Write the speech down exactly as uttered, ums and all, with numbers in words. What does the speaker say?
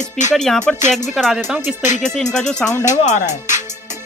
Speaker यहाँ पर check भी करा देता हूँ किस तरीके से इनका जो साउंड है वो आ रहा है।